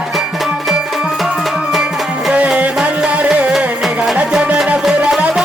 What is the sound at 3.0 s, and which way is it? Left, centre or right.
Music, centre.